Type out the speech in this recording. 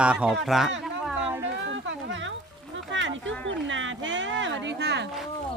หอพระ ค่ะนี่คือคุณนาแท้สวัสดีค่ะ